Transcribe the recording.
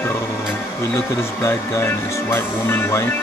So we look at this black guy and his white woman wife.